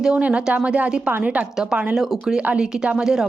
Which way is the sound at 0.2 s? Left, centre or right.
Right.